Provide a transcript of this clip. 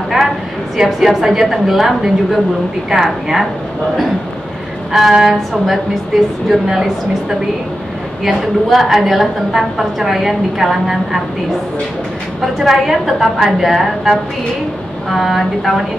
Maka siap-siap saja tenggelam dan juga gulung tikar ya. Sobat mistis jurnalis misteri, yang kedua adalah tentang perceraian di kalangan artis. Perceraian tetap ada, tapi di tahun ini.